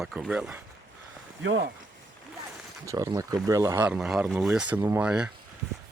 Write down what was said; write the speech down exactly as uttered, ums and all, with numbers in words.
Кобила. Йо. Чорна кобила гарна, гарну лисину має.